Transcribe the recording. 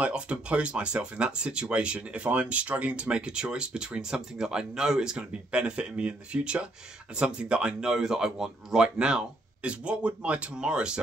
I often pose myself in that situation if I'm struggling to make a choice between something that I know is going to be benefiting me in the future and something that I know that I want right now is, what would my tomorrow self